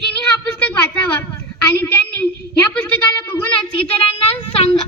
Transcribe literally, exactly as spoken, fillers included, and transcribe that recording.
हा पुस्तक वाचावा आणि त्यांनी ह्या पुस्तकाला बघूनच इतरांना सांग.